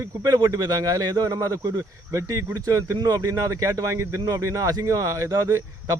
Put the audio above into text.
குப்பையில் போட்டு போயிட்டாங்க. அதில் ஏதோ நம்ம அதை வெட்டி குடிச்சோம் தின்னோம் அப்படின்னா, அதை கேட்டு வாங்கி தின்னோம் அப்படின்னா அசிங்கம் ஏதாவது.